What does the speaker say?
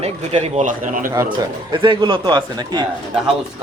অনেক দুইটারই বল আছে, অনেক বড়। আচ্ছা, এই যে এগুলো তো আছে নাকি? হ্যাঁ, এটা হাউস।